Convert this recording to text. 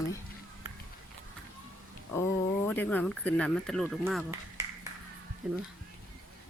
นี่ โอ้ เด็กน้อยมันขึ้นน่ะ มันตะลุดออกมาบ่ เห็นบ่